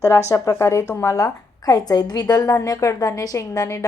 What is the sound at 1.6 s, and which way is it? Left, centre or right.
A woman's voice, left.